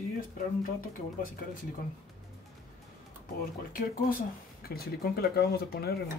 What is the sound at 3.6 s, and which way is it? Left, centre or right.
Speech, left.